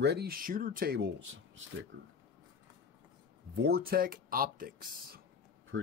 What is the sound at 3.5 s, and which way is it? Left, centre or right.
Speech, right.